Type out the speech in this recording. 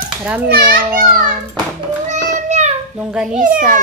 Ramyun, longganisa.